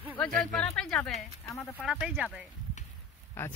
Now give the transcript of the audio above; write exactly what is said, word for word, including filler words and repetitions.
ওই জয় পাড়াতেই যাবে, আমাদের পাড়াতেই যাবে। আচ্ছা।